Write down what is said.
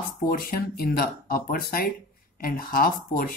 Half portion in the upper side and half portion.